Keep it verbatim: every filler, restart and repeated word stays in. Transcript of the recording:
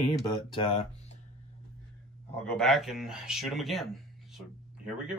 But uh, I'll go back and shoot them again. So here we go.